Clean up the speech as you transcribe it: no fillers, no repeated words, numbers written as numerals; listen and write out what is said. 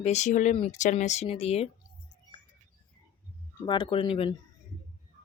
বেশি হলে মিক্সচার মেশিনে দিয়ে বার করে নেবেন।